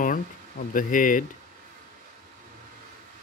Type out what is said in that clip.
Front of the head.